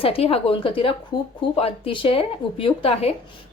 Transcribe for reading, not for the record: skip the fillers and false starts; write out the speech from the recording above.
साठी हा गोंदकतिरा खूप खूप अतिशय उपयुक्त आहे.